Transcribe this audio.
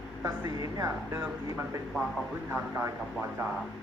แต่ศีลเนี่ยเดิมทีมันเป็นความประพฤติทางกายกับวาจา